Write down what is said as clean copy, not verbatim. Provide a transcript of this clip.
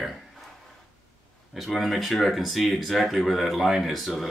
I just want to make sure I can see exactly where that line is so that